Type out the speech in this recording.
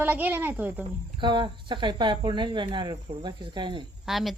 गेले नाही होय तुम्ही? कवा सकाळी पाया पडून बाई, नारळ फोड, बाकीचं काय नाही. आम्ही.